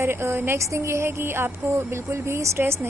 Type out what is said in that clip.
और next thing ये है कि आपको बिल्कुल भी स्ट्रेस नहीं।